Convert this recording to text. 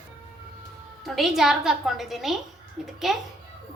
ನೋಡಿ, ಜಾರ್ಗೆ ಹಾಕ್ಕೊಂಡಿದ್ದೀನಿ. ಇದಕ್ಕೆ.